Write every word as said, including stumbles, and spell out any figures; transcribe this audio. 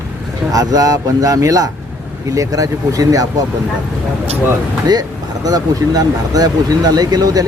आजा पंजा मेला की लेकराचे पोशिंदे आपोआप बनतात. म्हणजे भारताचा पोशिंदा आणि भारताचा पोशिंदा लय केलं होतं.